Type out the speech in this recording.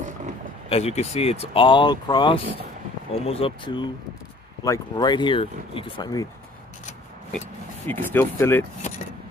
As you can see, it's all crossed, almost up to like right here. You can find me. You can still feel it.